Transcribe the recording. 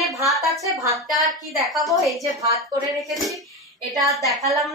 ভাত আছে, ভাতটা আর কি দেখাবো, এই যে ভাত করে রেখেছি, এটা আর দেখালাম।